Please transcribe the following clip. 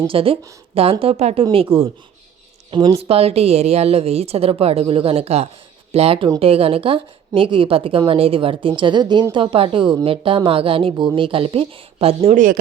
వర్తించదు. దాంతోపాటు మీకు మున్సిపాలిటీ ఏరియాల్లో 1000 చదరపు అడుగులు కనుక ఫ్లాట్ ఉంటే కనుక మీకు ఈ పథకం అనేది వర్తించదు. దీంతోపాటు మెట్ట మాగాని భూమి కలిపి 13.